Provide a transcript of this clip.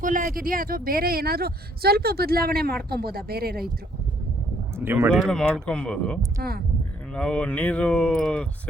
ಅನುಕೂಲ ಆಗಿದೆಯಾ ಅಥವಾ ಬೇರೆ ಏನಾದರೂ ಸ್ವಲ್ಪ ಬದಲಾವಣೆ ಮಾಡ್ಕೊಬೋದಾ ಬೇರೆ ರೈತರು? ನೀವು ಮಾಡಿ. ಬದಲಾವಣೆ ಮಾಡ್ಕೊಬೋದು. ನಾವು ನೀರು.